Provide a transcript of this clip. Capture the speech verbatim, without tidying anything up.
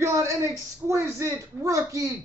Got an exquisite rookie.